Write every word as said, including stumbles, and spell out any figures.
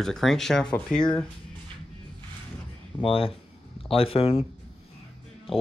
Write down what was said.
There's a crankshaft up here. My iPhone.